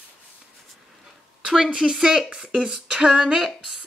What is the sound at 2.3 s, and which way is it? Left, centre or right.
Speech, right.